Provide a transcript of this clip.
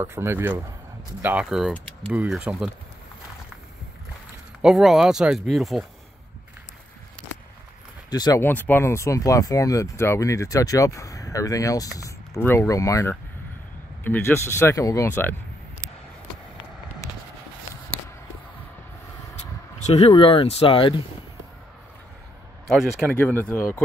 For maybe a dock or a buoy or something. Overall, outside is beautiful. Just that one spot on the swim platform that we need to touch up. Everything else is real, real minor. Give me just a second, we'll go inside. So here we are inside. I was just kind of giving it a quick